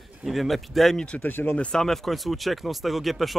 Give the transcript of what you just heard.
Nie wiem, epidemii, czy te zielone same w końcu uciekną z tego GP.